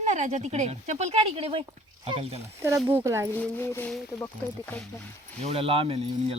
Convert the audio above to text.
ना राजा, तिकडे चप्पल काढ इकडे बाई. हाकल त्याला. त्याला भूक लागलेली रे, तो बघतोय तिकडचं. एवढ्या लांब आहे ना, येऊन गेला.